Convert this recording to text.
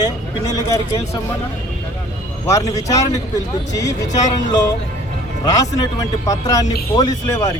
పిన్నెల్లి గారికి ఏం సంబంధం? వారిని విచారణకు పిలిపించి విచారణలో రాసినటువంటి పత్రాన్ని పోలీసులే వారికి.